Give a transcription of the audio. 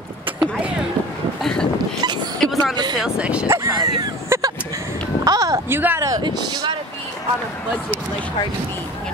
I am. It was on the sale section, probably. Oh, you gotta be on a budget like Cardi B. You